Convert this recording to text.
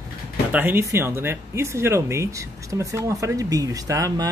Já tá reiniciando, né? Isso geralmente costuma ser uma falha de BIOS, tá?